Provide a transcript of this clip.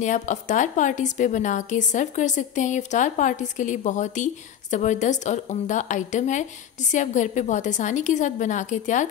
आप अफ्तार पार्टीज़ पे बना के सर्व कर सकते हैं। ये अफ्तार पार्टीज़ के लिए बहुत ही ज़बरदस्त और उम्दा आइटम है जिसे आप घर पे बहुत आसानी के साथ बना के तैयार।